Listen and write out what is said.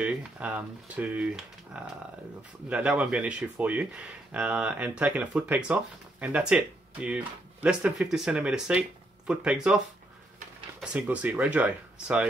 That won't be an issue for you. And taking the footpegs off, and that's it. You less than 50 centimeter seat, foot pegs off, single seat rego. So